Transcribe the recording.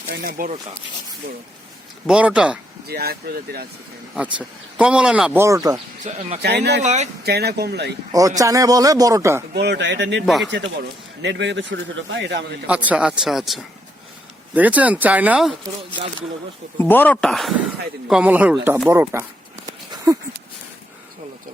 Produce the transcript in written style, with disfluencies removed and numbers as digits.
চাইনা বড়টা। বড়টা। জি, এক প্রজাতির আছে চাইনা। আচ্ছা, কমলা না, বড়টা। চাইনা, চাইনা কমলাই। ও, চায়না বলে বড়টা। বড়টা, এটা নেট ব্যাগের চেয়ে বড়। নেট ব্যাগে তো ছোট ছোট পায়, এটা আমাদের। আচ্ছা আচ্ছা আচ্ছা, দেখেছেন চায়না বড়টা, কমলার উল্টা বড়টা। চলো।